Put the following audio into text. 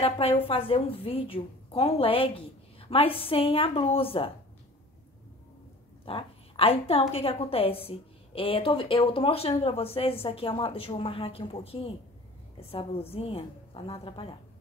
Era pra eu fazer um vídeo com leg, mas sem a blusa, tá? Aí, então, o que que acontece? Eu tô mostrando pra vocês, isso aqui é uma... Deixa eu amarrar aqui um pouquinho essa blusinha, pra não atrapalhar.